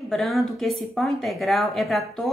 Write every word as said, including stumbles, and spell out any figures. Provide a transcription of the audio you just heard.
Lembrando que esse pão integral é para todos.